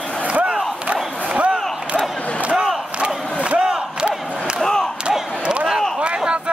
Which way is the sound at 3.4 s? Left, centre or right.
Right.